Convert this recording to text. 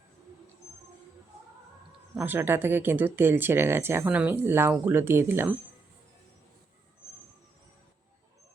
মশলাটা থেকে কিন্তু তেল ছেড়ে গেছে। এখন আমি লাউগুলো দিয়ে দিলাম।